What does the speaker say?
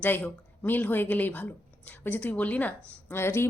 যাই হোক, মিল হয়ে গেলেই ভালো। ওই যে তুই বললি না, রিম।